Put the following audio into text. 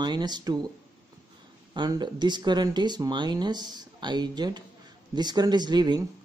Minus 2, and this current is minus Iz. This current is leaving.